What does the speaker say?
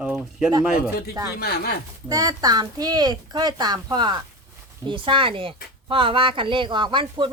เอาเขียนไม่บ่ ชุดที่ขี่มามา แต่ตามที่เคยตามพ่อปีซ่านี่พ่อว่าคันเลขออกวันพุธ